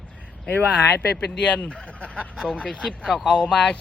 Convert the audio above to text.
ไม่ว่าหายไปเป็นเดือน ส่งแต่คลิปเก่าๆมา